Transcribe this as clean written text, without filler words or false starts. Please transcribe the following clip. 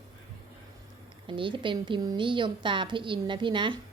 อันนี้จะเป็นพิมพ์นิยมตาพระอินทร์นะพี่นะ